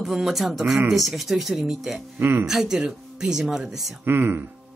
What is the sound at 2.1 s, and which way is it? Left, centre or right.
Speech, right.